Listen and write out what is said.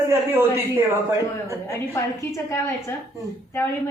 गर्दी होती तेव्हा पण. होय. आणि पालखीचं काय व्हायचं त्यावेळी.